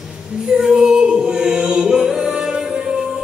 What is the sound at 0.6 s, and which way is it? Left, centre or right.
A capella, centre.